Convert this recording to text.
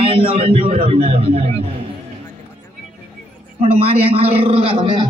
ನೋಡು ಮಾರಿ ಹೆಂಗ್ ಕರ್ರಗದ.